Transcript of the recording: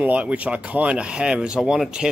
Light, which I kind of have, is I want to test.